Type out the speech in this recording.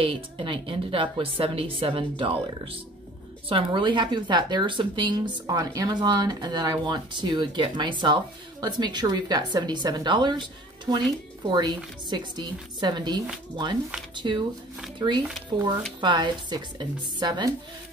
And I ended up with $77. So I'm really happy with that. There are some things on Amazon that I want to get myself. Let's make sure we've got $77. 20, 40, 60, 70, 1, 2, 3, 4, 5, 6, and 7.